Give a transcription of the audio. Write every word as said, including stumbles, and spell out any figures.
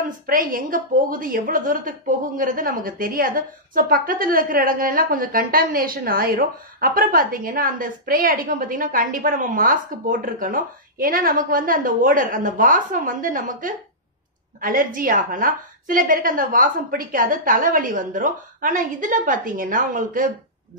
Spray எங்க போகுது, எவ்வளவு தூரத்துக்கு போகுங்கிறது நமக்கு தெரியாது. ஸோ பக்கத்துல இருக்கிற இடங்கள் எல்லாம் கொஞ்சம் கண்டாமினேஷன் ஆயிரும். அப்புறம் பாத்தீங்கன்னா அந்த ஸ்ப்ரே அடிக்கும் பாத்தீங்கன்னா கண்டிப்பா நம்ம மாஸ்க் போட்டிருக்கணும். ஏன்னா நமக்கு வந்து அந்த ஓடர், அந்த வாசம் வந்து நமக்கு அலர்ஜி ஆகலாம். சில பேருக்கு அந்த வாசம் பிடிக்காது, தலைவலி வந்துடும். ஆனா இதுல பாத்தீங்கன்னா உங்களுக்கு